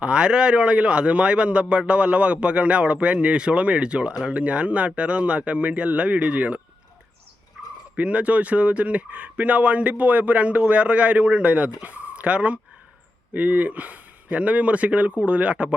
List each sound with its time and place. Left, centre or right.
0.0 s speech: right
7.6 s turkey: right
7.9 s speech: right